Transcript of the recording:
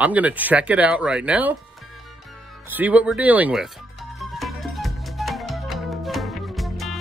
I'm gonna check it out right now, see what we're dealing with.